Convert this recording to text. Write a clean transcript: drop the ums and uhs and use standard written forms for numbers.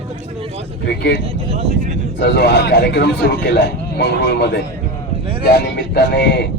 क्रिकेटचा जो हा कार्यक्रम सुरू केला आहे मंगरुळमध्ये, त्या निमित्ताने.